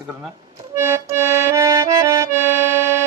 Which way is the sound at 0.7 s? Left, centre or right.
Right.